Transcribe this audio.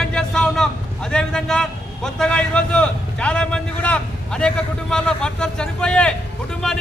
చేస్తా ఉన్నాం. అదేవిధంగా కొత్తగా ఈరోజు చాలా మంది కూడా అనేక కుటుంబాల్లో భర్తలు చనిపోయే కుటుంబాన్ని.